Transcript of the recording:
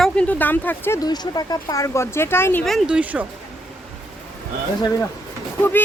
এটাও কিন্তু দাম থাকছে 200 টাকা পার গজ, যেটাই নেবেন 200। খুবই।